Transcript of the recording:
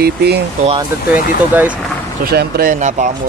Shipping, 222 guys. So syempre, napakamura.